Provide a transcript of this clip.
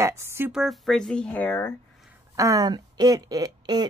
That super frizzy hair. It